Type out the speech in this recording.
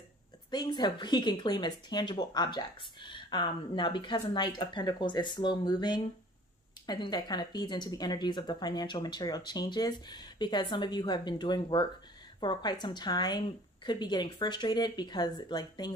Things that we can claim as tangible objects. Now, because the Knight of Pentacles is slow moving, I think that kind of feeds into the energies of the financial material changes, because some of you who have been doing work for quite some time could be getting frustrated because like things